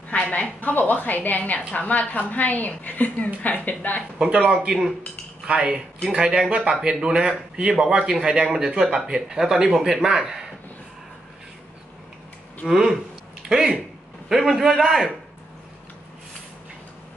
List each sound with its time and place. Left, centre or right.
0.3 s a woman's voice: left
4.6 s a man's voice: centre
5.4 s cutlery: right
6.0 s a man's voice: centre
12.6 s a man's voice: centre